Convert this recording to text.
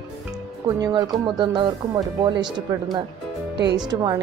കുഞ്ഞുങ്ങൾക്കും മുതിർന്നവർക്കും ഒരുപോലെ ഇഷ്ടപ്പെടുന്ന ടേസ്റ്റുമാണ്.